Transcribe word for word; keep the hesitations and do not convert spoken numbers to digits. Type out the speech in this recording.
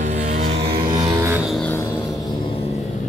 (no speech)